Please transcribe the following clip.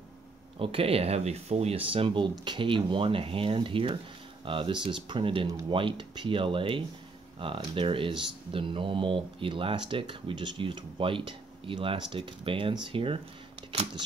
Okay, I have a fully assembled K1 hand here. This is printed in white PLA. There is the normal elastic. We just used white elastic bands here to keep the